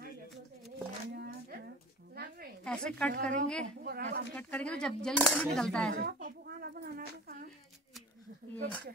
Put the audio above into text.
ऐसे कट करेंगे, ऐसे कट करेंगे तो जब जल्दी जल्दी निकलता है। ये।